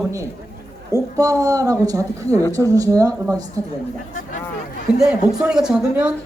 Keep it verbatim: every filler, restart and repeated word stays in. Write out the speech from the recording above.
여러분이 오빠라고 저한테 크게 외쳐주셔야 음악이 스타트 됩니다. 근데 목소리가 작으면.